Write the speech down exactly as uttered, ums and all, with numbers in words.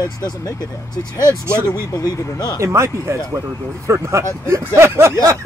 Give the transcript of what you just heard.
Heads doesn't make it heads. It's heads whether True. We believe it or not. It might be heads Yeah. whether we believe it or not. Uh, exactly, yeah.